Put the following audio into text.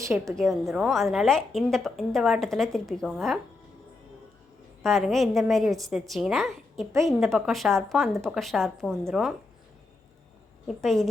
ஷேப்புக்கே வந்துடும். அதனால் இந்த வாட்டத்தில் திருப்பிக்கோங்க. பாருங்கள், இந்த மாதிரி வச்சு தைச்சிங்கன்னா இப்போ இந்த பக்கம் ஷார்ப்பும் அந்த பக்கம் ஷார்ப்பும் வந்துடும். இப்போ இது.